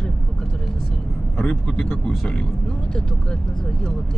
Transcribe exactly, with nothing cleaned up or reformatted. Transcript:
Рыбку, которую я засолила. Рыбку ты какую солила? Ну вот эту, как называю, yellowtail.